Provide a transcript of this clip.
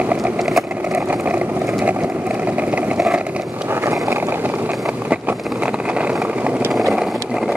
(no speech)